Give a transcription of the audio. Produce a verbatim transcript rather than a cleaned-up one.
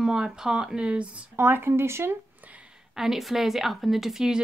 My partner's eye condition, and it flares it up, and the diffuser